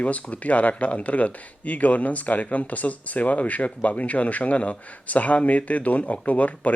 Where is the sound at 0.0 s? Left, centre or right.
Left.